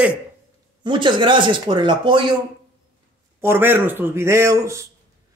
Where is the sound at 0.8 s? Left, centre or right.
Centre.